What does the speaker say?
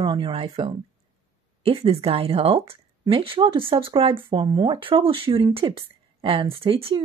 On your iPhone. If this guide helped, make sure to subscribe for more troubleshooting tips and stay tuned.